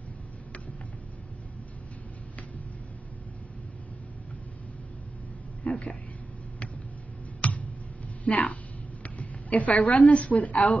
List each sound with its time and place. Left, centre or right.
5.7 s a sound: left
7.4 s tick: left
8.2 s a woman's voice: left